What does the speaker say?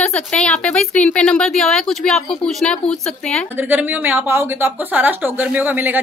कर सकते हैं। यहाँ पे भाई स्क्रीन पे नंबर दिया हुआ है, कुछ भी आपको पूछना है पूछ सकते हैं। अगर गर्मियों में आप आओगे तो आपको सारा स्टॉक गर्मियों का मिलेगा।